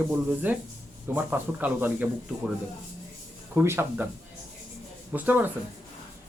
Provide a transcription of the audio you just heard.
বলবে যে তোমার পাসপোর্ট কালো তালিকাভুক্ত করে দেবো। খুবই সাবধান, বুঝতে পারছেন?